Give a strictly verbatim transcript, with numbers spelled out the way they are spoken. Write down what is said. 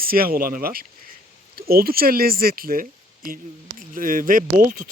Siyah olanı var. Oldukça lezzetli ve bol tutan.